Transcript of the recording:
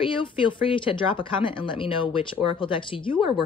For you, feel free to drop a comment and let me know which oracle decks you are working.